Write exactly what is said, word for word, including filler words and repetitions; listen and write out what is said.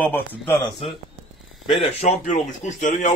Babası, danası. Böyle şampiyon olmuş kuşların yavrusu.